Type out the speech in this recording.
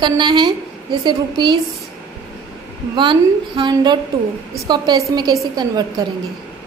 करना है, जैसे ₹102, इसको आप पैसे में कैसे कन्वर्ट करेंगे?